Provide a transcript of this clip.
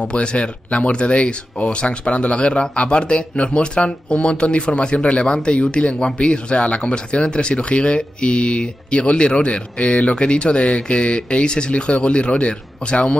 Puede ser la muerte de Ace o Shanks parando la guerra. Aparte, nos muestran un montón de información relevante y útil en One Piece. O sea, la conversación entre Shirohige y Goldie Roger. Lo que he dicho de que Ace es el hijo de Goldie Roger. O sea, un